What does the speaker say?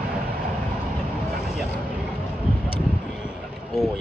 โอ้